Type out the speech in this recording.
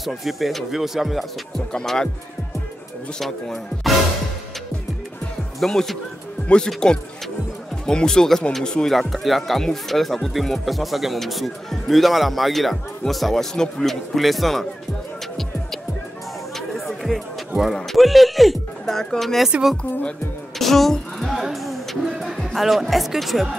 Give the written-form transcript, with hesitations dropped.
Son vieux père, son vieux aussi, son camarade, son mousseau sont coin. Donc moi, je suis contre. Mon mousseau reste mon mousseau, il a camoufle, elle reste à côté de moi, personne ne sait que mon mousseau. Le gars la mariée là, ils vont savoir. Sinon pour l'instant là. C'est secret. Voilà. D'accord, merci beaucoup. Bonjour. Alors, est-ce que tu es